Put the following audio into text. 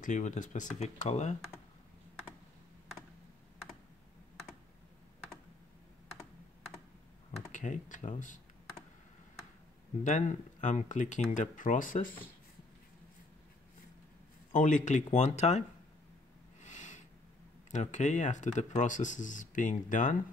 With a specific color. Okay, close. Then I'm clicking the process. Only click one time. Okay, after the process is being done,